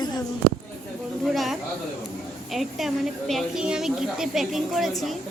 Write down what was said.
বন্ধুরা, একটা মানে প্যাকিং, আমি গিফটে প্যাকিং করেছি।